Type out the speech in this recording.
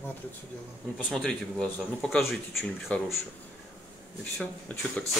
Матрицу делаю. Ну посмотрите в глаза, ну покажите что-нибудь хорошее. И все. А что так?